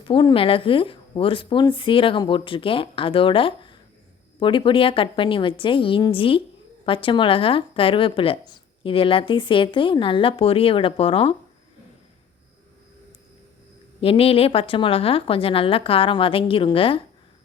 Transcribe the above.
Spoon மிளகு, ஒரு spoon சீரகம் போட்டிருக்கேன். அதோட பொடி பொடியாக கட் பண்ணி வச்ச இஞ்சி, பச்சை மிளகா, கருவேப்பிலை இது எல்லாத்தையும் சேர்த்து நல்லா பொரிய விட போகிறோம். எண்ணெயிலே பச்சை மிளகா கொஞ்சம் நல்லா காரம் வதங்கிருங்க.